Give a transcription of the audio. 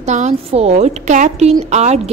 Multan Fort kept in art.